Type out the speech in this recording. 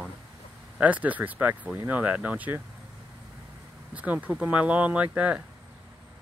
That's disrespectful. You know that, don't you? Just gonna poop on my lawn like that?